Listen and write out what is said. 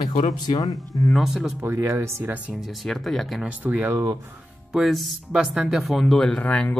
Mejor opción no se los podría decir a ciencia cierta, ya que no he estudiado pues bastante a fondo el rango.